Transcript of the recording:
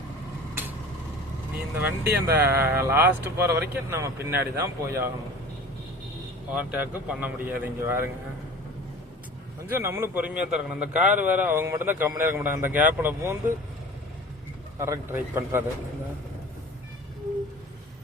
நீ இந்த வண்டி அந்த லாஸ்ட்டு போகிற வரைக்கும் நம்ம பின்னாடி தான் போய் ஆகணும். ஓவர்டேக்கு பண்ண முடியாது. இங்கே பாருங்க, கொஞ்சம் நம்மளும் பொறுமையாக தான் இருக்கணும். அந்த கார் வேறு, அவங்க மட்டும்தான் கம்மியாக இருக்க மாட்டாங்க. அந்த கேப்பில் பூந்து கரெக்ட் ட்ரை பண்ணுறது.